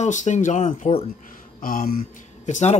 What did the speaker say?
Those things are important. It's not a